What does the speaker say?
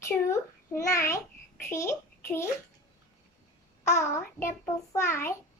2933 or 55.